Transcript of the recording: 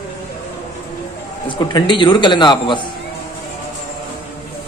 इसको ठंडी जरूर कर लेना आप बस।